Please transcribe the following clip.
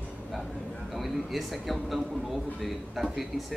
Tá? Então esse aqui é o tampo novo dele, tá feito em